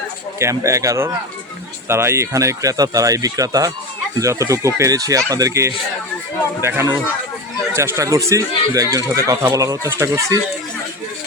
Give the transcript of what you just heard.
Camp 11-র, তারাই এখানে ক্রেতা, তারাই বিক্রেতা। যতটুকু পেরেছি আপনাদেরকে দেখানোর চেষ্টা করছি, দু একজনের সাথে কথা বলারও চেষ্টা করছি।